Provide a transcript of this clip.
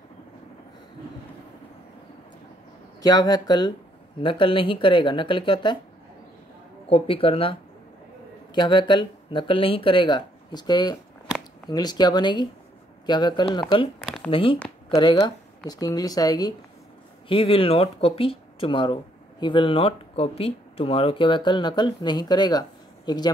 क्या वह कल नकल नहीं करेगा? नकल क्या होता है? कॉपी करना। क्या वह कल नकल नहीं करेगा? इसका इंग्लिश क्या बनेगी? क्या वह कल नकल नहीं करेगा? इसकी इंग्लिश आएगी he will not copy tomorrow. He will not copy tomorrow. क्या वह कल नकल नहीं करेगा? एग्जाम।